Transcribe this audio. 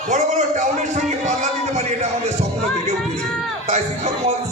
বড় বড় টাউনের সঙ্গে পাল্লা দিতে পারি, এটা আমাদের স্বপ্ন জেগে উঠেছে। তাই শিক্ষক মহল।